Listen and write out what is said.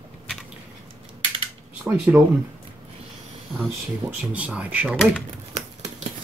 Slice it open and see what's inside, shall we?